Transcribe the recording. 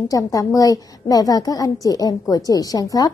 1980, mẹ và các anh chị em của chị sang Pháp.